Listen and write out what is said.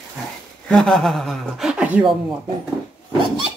Aquí vamos.